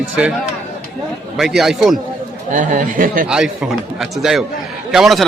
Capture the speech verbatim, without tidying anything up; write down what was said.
কিনছে। ভাই কি আইফোন? হ্যাঁ হ্যাঁ। আইফোন। আচ্ছা, যাই হোক, কেমন আছেন?